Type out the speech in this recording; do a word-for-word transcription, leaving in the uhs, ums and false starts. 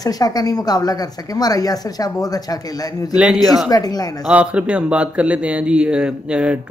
शाह का नहीं मुकाबला कर सके। हमारा यासिर शाह बहुत अच्छा खेला है न्यूजीलैंड इस बैटिंग लाइन। आखिर पे हम बात कर लेते हैं जी।